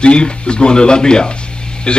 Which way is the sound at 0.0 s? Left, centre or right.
Left.